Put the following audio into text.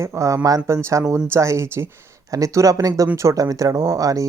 मान पण छान उंच आहे हिची आणि तुरा पण एकदम छोटा मित्रांनो. आणि.